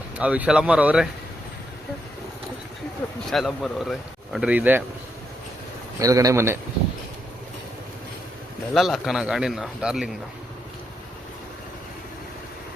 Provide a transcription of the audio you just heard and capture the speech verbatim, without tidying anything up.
ಆ ವಿಶಾಲಮ್ಮರವ್ರೆ, ವಿಶಾಲಮ್ಮರವ್ರೆ. ನೋಡ್ರಿ, ಇದೆ ಮೇಲ್ಗಡೆ ಮನೆ. ನೆಲ್ಲಲ್ಲ ಹಾಕೋಣ ಗಾಡಿನ, ಡಾರ್ಲಿಂಗ್ನ.